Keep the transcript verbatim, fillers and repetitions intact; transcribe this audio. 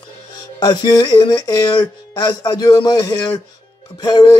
I feel it in the air as I do my hair, preparing.